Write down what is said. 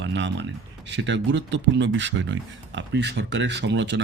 না মানেন, সেটা গুরুত্বপূর্ণ বিষয় নয়। আপনি সরকারের সমালোচনা।